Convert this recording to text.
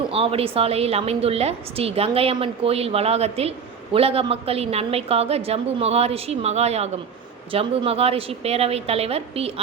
ஆவடி சாலையில் அமைந்துள்ள ஸ்ரீ கங்கையம்மன் கோயில் வளாகத்தில் உலக மக்களின் நன்மைக்காக ஜம்பு மகாரிஷி மகாயாகம். ஜம்பு மகாரிஷி பேரவைத் தலைவர் பி.